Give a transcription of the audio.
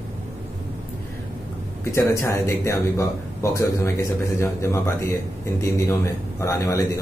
Picture अच्छा है, देखते हैं अभी बॉक्स ऑफिस में कैसे पैसे जमा पाती है इन 3 दिनों में और आने वाले दिनों।